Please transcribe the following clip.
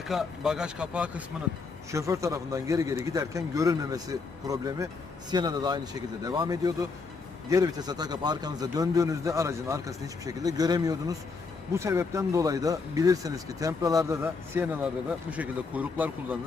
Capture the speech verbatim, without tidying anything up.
Arka bagaj kapağı kısmının şoför tarafından geri geri giderken görülmemesi problemi Siena'da da aynı şekilde devam ediyordu. Geri vitese takıp arkanıza döndüğünüzde aracın arkasını hiçbir şekilde göremiyordunuz. Bu sebepten dolayı da bilirsiniz ki Tempra'larda da Siena'larda da bu şekilde kuyruklar kullanılır.